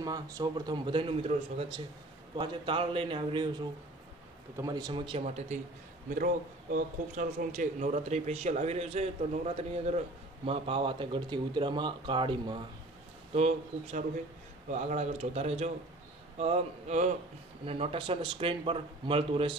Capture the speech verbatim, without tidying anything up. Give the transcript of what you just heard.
માં સૌપ્રથમ બધાનું મિત્રો સ્વાગત છે. તો આજે તાલ લઈને આવી રહ્યો છું તો તમારી સમસ્યા માટેથી મિત્રો, ખૂબ સારું સોંગ છે. નવરાત્રિ સ્પેશિયલ આવી રહ્યું છે. તો નવરાત્રિની અંદર માં પાવા તે ગઢથી ઉતરામાં કાળીમાં, તો ખૂબ સારું છે. તો આગળ આગળ જોતા રહેજો અને નોટેશન સ્ક્રીન પર મળતું રહેશે.